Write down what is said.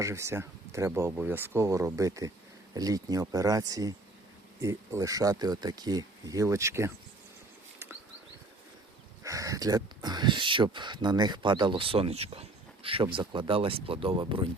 Треба обов'язково робити літні операції і лишати отакі гілочки, щоб на них падало сонечко, щоб закладалась плодова брунька.